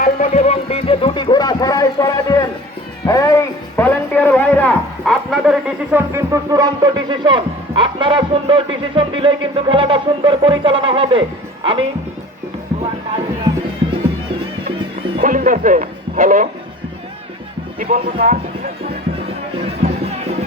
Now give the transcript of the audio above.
লালমনি এবং ডিজে দুটি ঘোড়া সরাই সরাই দিন। এই ভলেন্টিয়ার ভাইরা, আপনাদের ডিসিশন কিন্তু চূড়ান্ত ডিসিশন। আপনারা সুন্দর ডিসিশন দিলেই কিন্তু খেলাটা সুন্দর পরিচালনা হবে। আমি খুলে গেছে। হ্যালো, কি বলবো স্যার?